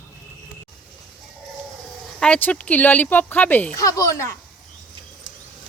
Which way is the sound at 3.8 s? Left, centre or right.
Left.